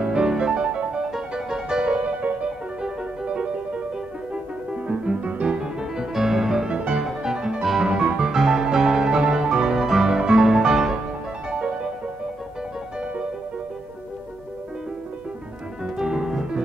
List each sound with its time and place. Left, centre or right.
0.0 s music: centre
4.8 s music: right; by 6.7 s centre
6.7 s music: right
15.8 s music: centre